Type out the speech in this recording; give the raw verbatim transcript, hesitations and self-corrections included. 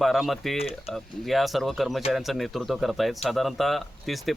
बारामती अ, या सर्व कर्मचाऱ्यांचं नेतृत्व करतायत. साधारणतः तीस ते.